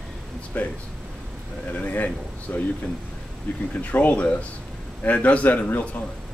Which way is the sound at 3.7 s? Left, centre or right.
Left.